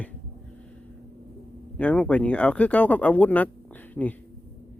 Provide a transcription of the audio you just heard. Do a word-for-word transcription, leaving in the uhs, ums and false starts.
ย่างลงไปนี่เอาคือเก่าครับอาวุธหนักนี่